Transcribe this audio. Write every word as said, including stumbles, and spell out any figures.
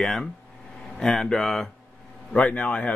M. And uh, right now I have.